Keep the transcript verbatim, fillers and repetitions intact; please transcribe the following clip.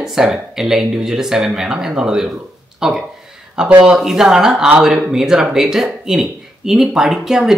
Seven, എല്ലാ individual seven വേണം എന്നുള്ളതേ ഉള്ളൂ. ഓക്കെ, അപ്പോൾ ഇതാണ് ആ ഒരു മേജർ അപ്ഡേറ്റ്. ഇനി ഇനി പഠിക്കാൻ.